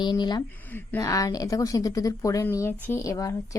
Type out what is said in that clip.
নিলাম। আর দেখো সিঁদুর টিঁদুর পরে নিয়েছি। এবার হচ্ছে।